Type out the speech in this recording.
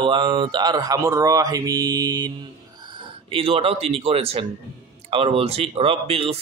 ওয়া আনতা আরহামুর রাহিমিন। এই দোয়াটাও তিনি করেছেন। আবার বলছি, রব্বি।